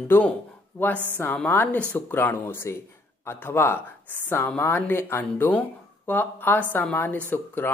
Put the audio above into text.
अंडों व सामान्य शुक्राणुओं से अथवा सामान्य अंडों व असामान्य।